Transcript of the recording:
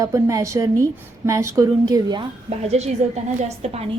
आपण मॅशरनी मॅश करून घेऊया. भाज्या शिजवताना जास्त पाणी.